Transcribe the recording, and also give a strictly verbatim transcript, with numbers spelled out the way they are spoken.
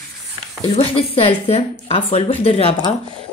الوحدة الثالثة، عفوا، الوحدة الرابعة.